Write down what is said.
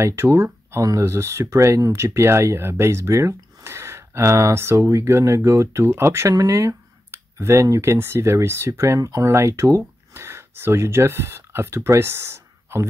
Tool on the SupremeGPI base build. So we're gonna go to option menu, then you can see there is Supreme Online Tool. So you just have to press on